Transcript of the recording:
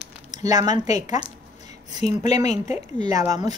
La manteca simplemente la vamos